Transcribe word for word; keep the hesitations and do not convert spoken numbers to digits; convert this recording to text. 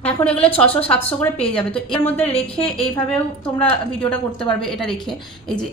এখন এগুলো ছশো সাতশো করে পেয়ে যাবে। তো এর মধ্যে রেখে এইভাবেও তোমরা ভিডিওটা করতে পারবে, এটা রেখে এই যে।